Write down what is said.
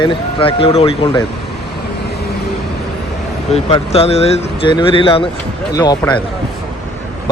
ട്രാക്കിലൂടെ ഓടിക്കൊണ്ടായത്. ഇപ്പോൾ ഇപ്പം അടുത്താണ്, ഇത് ജനുവരിയിലാണ് എല്ലാം ഓപ്പൺ ആയത്.